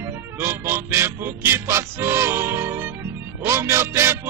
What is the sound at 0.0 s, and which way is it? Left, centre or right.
Music, right.